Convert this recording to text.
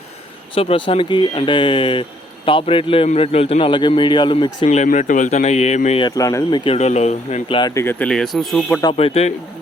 So ప్రస్తుతానికి అంటే top రేట్లు ఏం రేట్లు వెళ్తున్నాయి, అలాగే మీడియాలు మిక్సింగ్లు ఏం రేట్లు వెళ్తున్నాయి, ఏమి ఎట్లా అనేది మీకు వీడియోలో నేను క్లారిటీగా తెలియజేస్తాను. సూపర్ టాప్ అయితే.